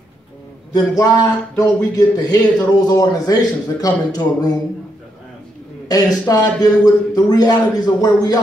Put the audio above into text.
Then why don't we get the heads of those organizations to come into a room and start dealing with the realities of where we are?